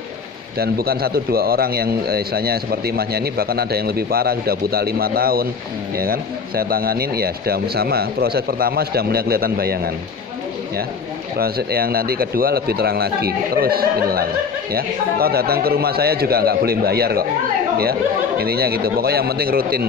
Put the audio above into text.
Dan bukan satu dua orang yang istilahnya seperti masnya ini, bahkan ada yang lebih parah, sudah buta 5 tahun, ya kan. Saya tanganin ya sudah sama. Proses pertama sudah mulai kelihatan bayangan, ya. Proses yang nanti kedua lebih terang lagi, terus gitu lah, ya. Kalau datang ke rumah saya juga nggak boleh bayar kok, ya. Intinya gitu. Pokoknya yang penting rutin.